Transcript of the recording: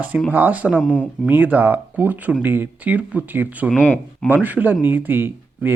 సింహాసనము మీద కూర్చుండి తీర్పు తీర్చును. మనుషుల నీతి.